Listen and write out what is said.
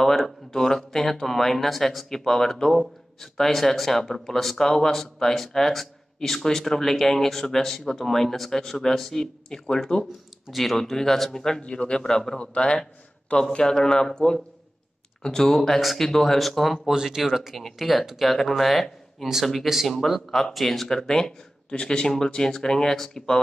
Power 2 रखते हैं तो माइनस एक्स की पावर 2, 27x यहाँ पर प्लस का होगा, 27x, इसको इस तरफ लेके आएंगे 182 को तो माइनस का 182 इक्वल टू 0, द्विघात समीकरण 0 के बराबर होता है। तो अब क्या करना आपको, जो x की 2 है उसको हम पॉजिटिव रखेंगे, ठीक है। तो क्या करना है, इन सभी के सिंबल आप चेंज कर दें, तो इसके सिंबल चेंज करेंगे, x की पावर।